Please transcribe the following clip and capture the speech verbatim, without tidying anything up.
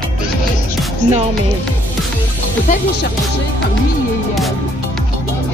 Non, mais peut-être les chercher, comme lui, il est... Euh...